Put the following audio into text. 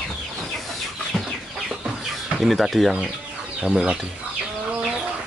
Ini tadi yang hamil tadi.